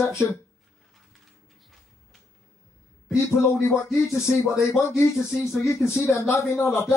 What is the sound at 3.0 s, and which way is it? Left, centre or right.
Speech, left.